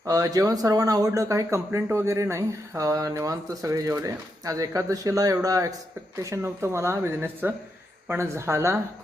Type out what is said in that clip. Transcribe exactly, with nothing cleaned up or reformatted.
अ, जेवण सर्वांना आवडलं, काही कंप्लेंट वगैरे नाही. अ, निवांत सगळे जेवले. आज एकादशीला एवढा एक्सपेक्टेशन नव्हतं मला बिझनेसचं, पण झाला.